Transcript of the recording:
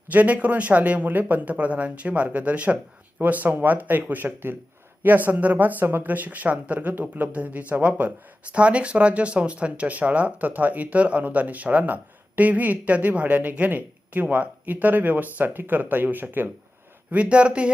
जेणेकरून शालेय मुले पंतप्रधानांचे मार्गदर्शन व संवाद ऐकू शकतील. या संदर्भात समग्र शिक्षा अंतर्गत उपलब्ध निधीचा वापर स्थानिक स्वराज्य संस्थांच्या शाळा तथा इतर अनुदानित शाळांना टीव्ही इत्यादी भाड्याने घेणे किंवा इतर व्यवस्थेसाठी करता येऊ शकेल. विद्यार्थी हे.